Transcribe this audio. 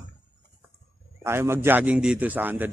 Tayo mag-jogging dito sa under.